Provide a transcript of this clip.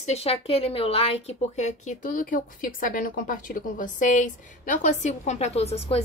Deixar aquele meu like, porque aqui tudo que eu fico sabendo eu compartilho com vocês. Não consigo comprar todas as coisas.